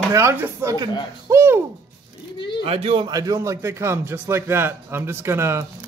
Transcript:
Man, I'm just fucking, woo! I do them like they come, just like that. I'm just going to.